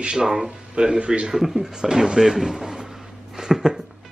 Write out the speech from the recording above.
Schlong, put it in the freezer. It's like your baby.